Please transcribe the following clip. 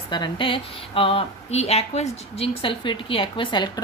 చేస్తారంటే ఈ aqueous zinc సల్ఫేట్కి aqueous.